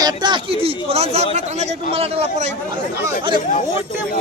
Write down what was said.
এটা কি ঠিক? প্রধান সাহেব টানাকে একটু মালা টালা পরাই। আরে ভোটে।